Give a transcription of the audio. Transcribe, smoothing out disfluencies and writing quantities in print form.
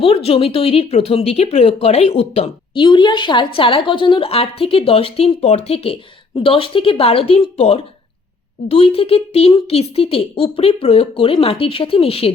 গোবর জমি তৈরির প্রথম দিকে প্রয়োগ করাই উত্তম। ইউরিয়া সার চারা গজানোর 8 থেকে 10 দিন পর থেকে 10 থেকে 12 দিন পর 2 থেকে 3 কিস্তিতে উপড়ে প্রয়োগ করে মাটির সাথে মিশিয়ে।